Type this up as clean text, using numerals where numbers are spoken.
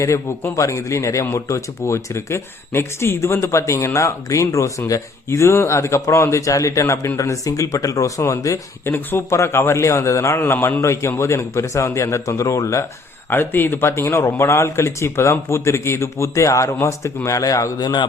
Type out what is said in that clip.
நிறைய பூக்கும் பாருங்க. இதுலேயும் நிறைய மொட்டு வச்சு பூ வச்சிருக்கு. நெக்ஸ்ட் இது வந்து பார்த்தீங்கன்னா கிரீன் ரோஸுங்க. இதுவும் அதுக்கப்புறம் வந்து சார்லிட்டன் அப்படின்ற அந்த சிங்கிள் பெட்டல் ரோஸும் வந்து எனக்கு சூப்பராக கவர்லேயே வந்ததுனால நான் மண் வைக்கும் போது எனக்கு பெருசாக வந்து எந்த தொந்தரவும் இல்லை. அடுத்து இது பார்த்தீங்கன்னா ரொம்ப நாள் கழிச்சு இப்போதான் பூத்திருக்கு. இது பூத்தே 6 மாதத்துக்கு மேலே ஆகுதுன்னு.